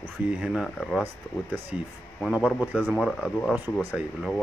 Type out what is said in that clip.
وفي هنا الرصد والتسييف. وأنا بربط لازم ارصد واسيف، اللي هو.